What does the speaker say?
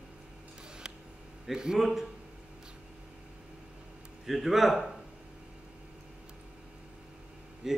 Ik moet. Je dois.